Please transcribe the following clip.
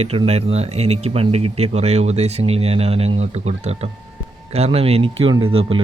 ണ്ടായിരുന്ന എനിക്ക് പണ്ട് കിട്ടിയ കുറേ ഉപദേശങ്ങൾ ഞാൻ അവനങ്ങോട്ട് കൊടുത്തു കേട്ടോ. കാരണം എനിക്കുമുണ്ട് ഇതേപോലെ.